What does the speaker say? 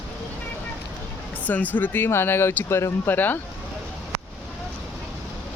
संस्कृती, मानागावची परंपरा.